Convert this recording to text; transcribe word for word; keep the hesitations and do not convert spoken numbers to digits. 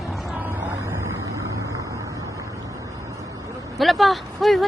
Wala pa. Hoy, wala.